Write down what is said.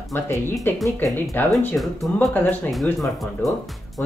ಮತ್ತೆ ಈ ಟೆಕ್ನಿಕ್ ಅಲ್ಲಿ ಡಾವಿನ್ಸಿ ಅವರು ತುಂಬಾ ಕಲರ್ಸ್ ನ ಯೂಸ್ ಮಾಡಿಕೊಂಡು.